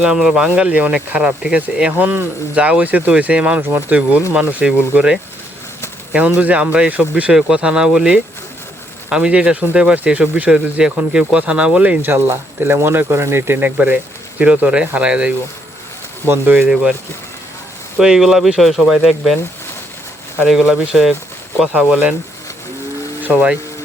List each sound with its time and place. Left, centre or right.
0.0 s speech: centre
12.1 s speech: right; by 15.3 s centre
16.2 s speech: right
18.0 s speech: centre
20.5 s speech: centre
23.2 s speech: right